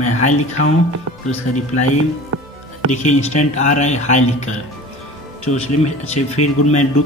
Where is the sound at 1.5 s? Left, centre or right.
Left.